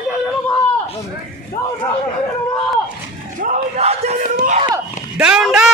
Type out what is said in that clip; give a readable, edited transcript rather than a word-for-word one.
Down.